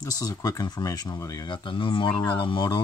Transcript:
This is a quick informational video. I got the new Motorola Moto